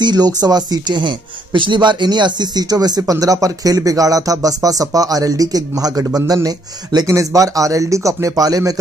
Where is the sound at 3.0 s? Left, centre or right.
Right.